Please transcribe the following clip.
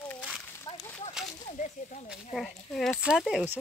Mas eu tô achando bom descer também, né? É, graças a Deus.